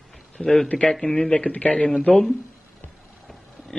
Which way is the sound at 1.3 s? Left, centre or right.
Left.